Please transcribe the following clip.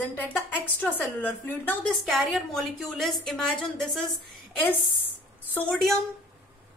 At the extracellular fluid. Now this carrier molecule is, imagine this is sodium.